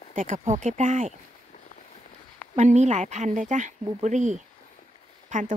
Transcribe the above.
แต่ก็พอเก็บได้ มันมีหลายพันธุ์เลยจ้ะบลูเบอร์รี่ พันธุ์ตรง